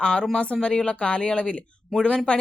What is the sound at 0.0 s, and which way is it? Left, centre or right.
Speech, left.